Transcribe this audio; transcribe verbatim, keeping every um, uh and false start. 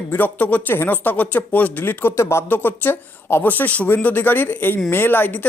বিরক্ত করছে, হেনস্থা করছে, পোস্ট ডিলিট করতে বাধ্য করছে। অবশ্যই শুভেন্দু অধিকারীর এই মেল আইডিতে।